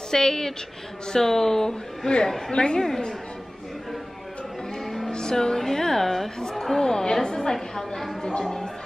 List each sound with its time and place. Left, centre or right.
0.1 s speech: centre
2.5 s a woman's voice: left
4.8 s music: centre
5.1 s speech: left
6.5 s chatter: centre
6.8 s a woman's voice: left